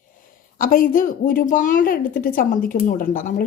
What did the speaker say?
അപ്പോൾ ഇത് ഒരുപാട് എടുത്തിട്ട് ചമ്മന്തിക്കൊന്നും ഇടണ്ട. നമ്മൾ.